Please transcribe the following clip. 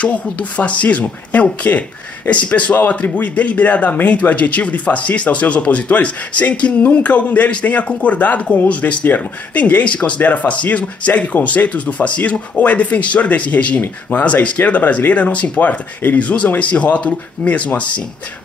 Do fascismo é o quê? Esse pessoal atribui deliberadamente o adjetivo de fascista aos seus opositores, sem que nunca algum deles tenha concordado com o uso desse termo. Ninguém se considera fascismo, segue conceitos do fascismo ou é defensor desse regime. Mas a esquerda brasileira não se importa, eles usam esse rótulo mesmo assim.